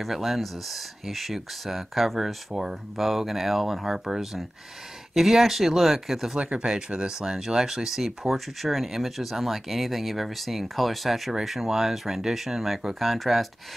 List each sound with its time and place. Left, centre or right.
0.0 s speech: centre
6.3 s speech: right
6.6 s speech: centre